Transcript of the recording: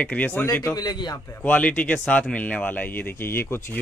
Creation की तो मिलेगी यहाँ पे, क्वालिटी के साथ मिलने वाला है। ये देखिए, ये कुछ।